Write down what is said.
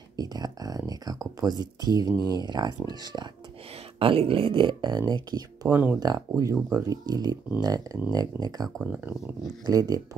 I da nekako pozitivnije razmišljate. Ali glede nekih ponuda u ljubavi ili nekako glede